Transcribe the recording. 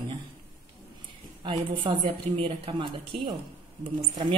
Aí, eu vou fazer a primeira camada aqui, ó. Vou mostrar minha.